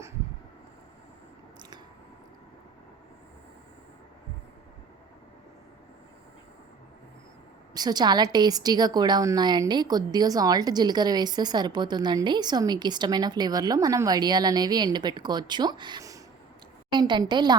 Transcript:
So చాలా టేస్టీగా కూడా ఉన్నాయండి. కొద్దిగా సాల్ట్, జీలకర్ర వేస్తే సరిపోతుందండి. సో మీకు ఇష్టమైన ఫ్లేవర్లో మనం వడియాలు అనేవి ఎండపెట్టుకోవచ్చు. ఏంటంటే.